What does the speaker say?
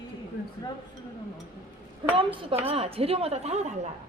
그램 수는 어디? 그램 수가 재료마다 다 달라요.